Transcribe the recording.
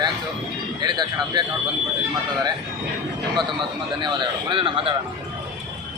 Thanks. ಹೇಳಿದ ತಕ್ಷಣ update ನೋಡಿ ಬಂದ್ಬಿಟ್ಟು ಇದು ಮಾಡ್ತಾ ಇದ್ದಾರೆ. ತುಂಬ ತುಂಬ ತುಂಬ ಧನ್ಯವಾದಗಳು. ಮನೆಯಿಂದ ಮಾತಾಡೋಣ.